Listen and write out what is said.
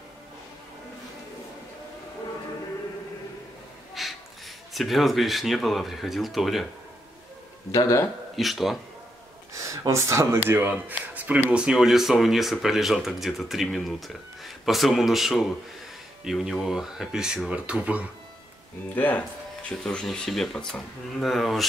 Тебя вот, говоришь, не было, а приходил Толя. Да-да, и что? Он встал на диван, спрыгнул с него лицом вниз и пролежал так где-то 3 минуты. Потом он ушел, и у него апельсин во рту был. Да, что-то уже не в себе, пацан. Да уж.